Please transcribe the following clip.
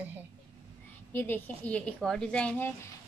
है। ये देखें, ये एक और डिज़ाइन है।